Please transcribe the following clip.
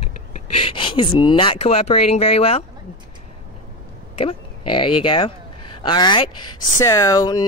He's not cooperating very well. Come on. There you go. All right. So